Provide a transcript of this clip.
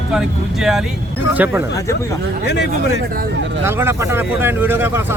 కృషి చేయాలి. చెప్పండి. నల్గొండ పట్టణ photo and videographers.